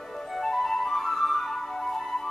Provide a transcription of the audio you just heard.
(no speech)